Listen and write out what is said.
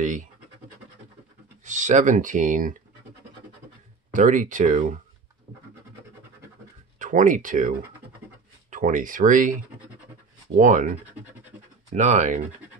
17, 32, 22, 23, 1, 9,